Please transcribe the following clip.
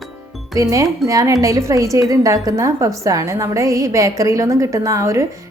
പിന്നെ ഞാൻ എണ്ണയിൽ ഫ്രൈ ചെയ്ത് ഉണ്ടാക്കുന്ന പപ്സാണ്. നമ്മുടെ ഈ ബേക്കറിയിലൊന്നും കിട്ടുന്ന ആ ഒരു